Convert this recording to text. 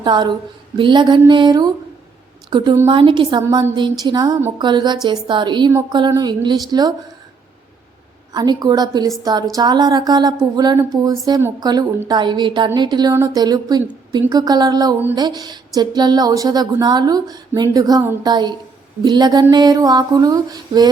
అంటారు. బిళ్ళగన్నేరు కుటుంబానికి సంబంధించిన మొక్కలుగా చేస్తారు. ఈ మొక్కలను ఇంగ్లీష్లో అని కూడా పిలుస్తారు. చాలా రకాల పువ్వులను పూసే మొక్కలు ఉంటాయి. వీటన్నిటిలోనూ తెలుపు, పింక్ కలర్లో ఉండే చెట్లలో ఔషధ గుణాలు మెండుగా ఉంటాయి. బిళ్ళగన్నేరు ఆకులు.